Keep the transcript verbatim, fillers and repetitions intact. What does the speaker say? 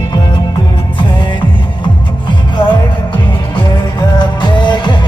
뜰 테니 밝은 미래가 내게.